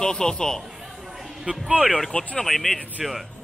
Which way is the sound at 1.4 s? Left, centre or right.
Right.